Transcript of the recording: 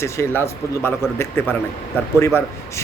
সেই লাশ পর্যন্ত ভালো করে দেখতে পারে নাই। তার পরিবার।